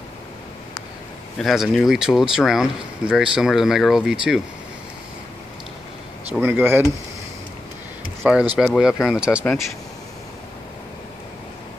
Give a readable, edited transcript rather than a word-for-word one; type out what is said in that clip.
It has a newly tooled surround, very similar to the Megaroll V2. So we're going to go ahead and fire this bad boy up here on the test bench.